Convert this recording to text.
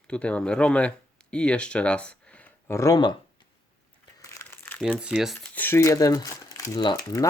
Tutaj mamy Romę i jeszcze raz Roma. Więc jest 3-1 dla Napoli.